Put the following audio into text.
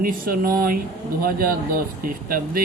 1909 2010 খ্রিস্টাব্দে।